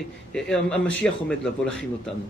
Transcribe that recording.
המשיח עומד לבוא להכין אותנו.